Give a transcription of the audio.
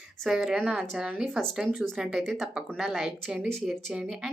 So ఎవరైనా నా ఛానల్ని ఫస్ట్ టైం చూసినట్టయితే తప్పకుండా లైక్ చేయండి, షేర్ చేయండి అండ్.